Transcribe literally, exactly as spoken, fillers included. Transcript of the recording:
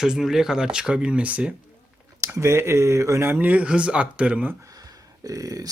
Çözünürlüğe kadar çıkabilmesi ve e, önemli hız aktarımı. E,